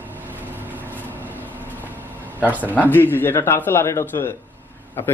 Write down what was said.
Tassel না? জি জি জি, এটা tassel আর এটা হচ্ছে আপনি।